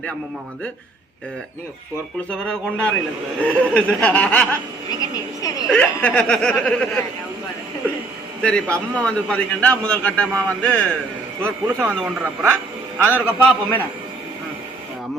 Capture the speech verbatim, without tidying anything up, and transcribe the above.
அம்மம்மா வந்து அஹ், நீங்க ஒரு புலுச வர கொண்டாடுறீங்களா? சரி, இப்போ அம்மா வந்து பார்த்தீங்கன்னா முதல் கட்டமாக வந்து சோறு புலுசை வந்து கொண்டுற அப்புறம் அதை ஒரு பார்ப்போமே. அம்மா.